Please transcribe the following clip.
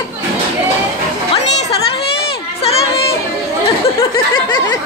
언니 사랑해, 사랑해.